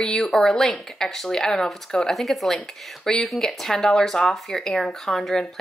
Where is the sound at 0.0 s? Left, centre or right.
Centre.